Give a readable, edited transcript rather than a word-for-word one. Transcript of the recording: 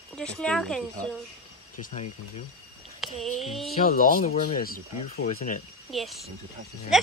Just now can zoom. Just now you can zoom. Okay. See how long the worm is? It's beautiful, isn't it? Yes. Yeah.